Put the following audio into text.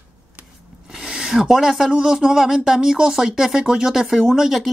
Hola, saludos nuevamente amigos, soy Tefe Coyote F1 y aquí